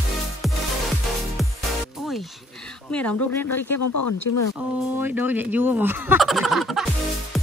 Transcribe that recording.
អូយមានអារម្មណ៍រូបរាងដូចគេបងប្អូនជួយមើលអូយដូចអ្នកយួរហ្មង។